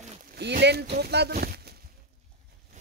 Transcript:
İyilerini topladım.